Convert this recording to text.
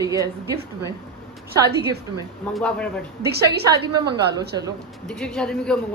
Yes, gift में, शादी gift में। मंगवा फटाफट। दीक्षा की शादी में मंगा लो। चलो। दीक्षा की शादी में क्यों?